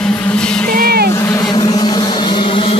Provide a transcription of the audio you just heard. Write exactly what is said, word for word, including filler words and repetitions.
Hey.